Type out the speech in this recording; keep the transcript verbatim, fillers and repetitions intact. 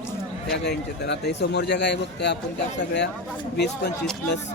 त्या गायींचे. तर आता हे समोर ज्या गाय बघतोय आपण, त्या सगळ्या वीस पंचवीस प्लस.